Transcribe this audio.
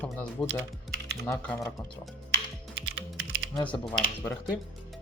У нас буде на Camera Control. Не забуваємо зберегти.